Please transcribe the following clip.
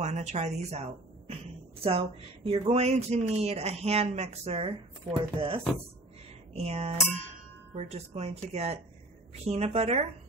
Want to try these out. So you're going to need a hand mixer for this, and we're just going to get peanut butter.